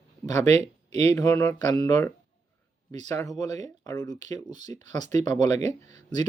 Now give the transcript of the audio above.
ভাৱে এই ধৰণৰ কাণ্ডৰ বিচাৰ হ'ব লাগে আৰু দোষীয়ে উচিত শাস্তি পাব লাগে, যিটো।